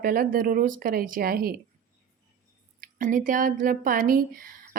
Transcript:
आपल्याला दररोज करायची आहे. आणि त्यातलं पाणी.